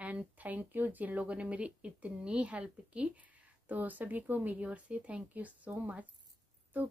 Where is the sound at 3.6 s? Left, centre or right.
Right.